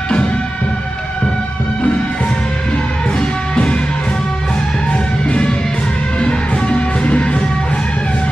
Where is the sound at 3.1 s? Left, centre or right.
Left.